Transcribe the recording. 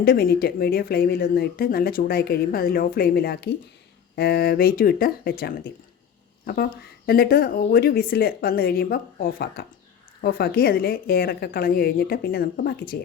2 minute medium ഫ്ലെയിമിലൊന്ന് ഇട്ട് നല്ല ചൂടായി കഴിയുമ്പോൾ അത് ലോ ഫ്ലെയിമിലാക്കി വെയിറ്റും ഇട്ട് വെച്ചാൽ മതി. അപ്പോൾ എന്നിട്ട് ഒരു വിസിൽ വന്നു കഴിയുമ്പോൾ ഓഫാക്കാം. ഓഫാക്കി അതിൽ എയറൊക്കെ കളഞ്ഞ് കഴിഞ്ഞിട്ട് പിന്നെ നമുക്ക് ബാക്കി ചെയ്യാം.